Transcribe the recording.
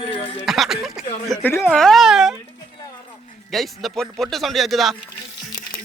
Guys, இந்த பொட்டு பொட்டு சவுண்ட் கேக்குதா?